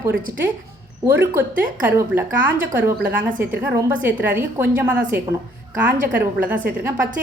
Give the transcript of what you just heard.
பொரிச்சிட்டு ஒரு கொத்து கருவேப்பிலை, காஞ்ச கருவேப்பிலை தாங்க சேர்த்துருக்கேன். ரொம்ப சேர்த்துறாதீங்க, கொஞ்சமாக தான் சேர்க்கணும். காஞ்ச கருவேப்பிலை தான் சேர்த்துருக்கேன். பச்சை.